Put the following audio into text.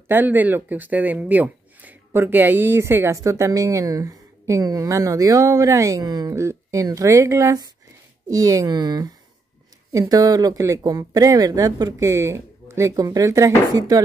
Total de lo que usted envió, porque ahí se gastó también en mano de obra, en reglas y en todo lo que le compré, ¿verdad? Porque le compré el trajecito.